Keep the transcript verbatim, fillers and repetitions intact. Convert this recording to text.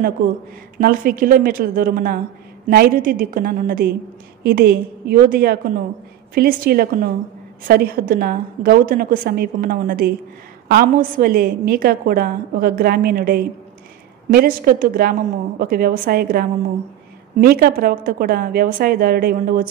నకు నలభై కిలోమీటర్ల దూరమున నైరుతి దిక్కున నున్నది. ఇది యూదయాకును ఫిలిష్తీయులకును సరిహద్దున గౌతునకు సమీపమున ఉన్నది. ఆమోసు వలె మీకా కూడా ఒక గ్రామీణుడే. మెరెష్కత్తు గ్రామము ఒక వ్యవసాయ గ్రామము. మీకా ప్రవక్త కూడా వ్యవసాయదారుడై ఉండవచ్చు.